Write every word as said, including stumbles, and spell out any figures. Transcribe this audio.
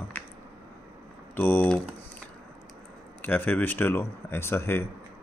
तो कैफ़े बुस्टिलो ऐसा है।